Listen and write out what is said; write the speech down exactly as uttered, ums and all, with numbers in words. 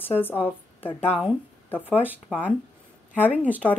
Of the down, the first one, having historical.